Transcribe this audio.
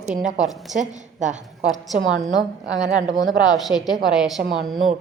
പിന്നെ കുറച്ച് മണ്ണും അങ്ങനെ 2-3 പ്രാവശ്യമായിട്ട് കുറേശ്ശെ മണ്ണും.